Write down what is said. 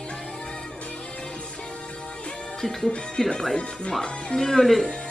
C'est trop qu'il a pas pour moi. Désolée.